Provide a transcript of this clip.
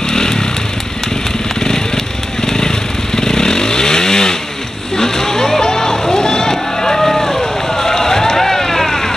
さあ、上がった、うまい。